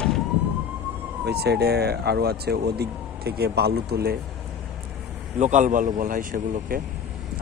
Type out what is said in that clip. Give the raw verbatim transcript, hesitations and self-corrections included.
ওই সাইডে আরও আছে, ওদিক থেকে বালু তোলে, লোকাল বালু বলা হয় সেগুলোকে।